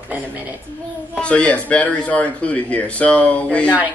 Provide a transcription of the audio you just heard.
In a minute. So yes, batteries are included here. So they're not.